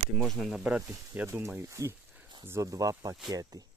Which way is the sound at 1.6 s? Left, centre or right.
Right.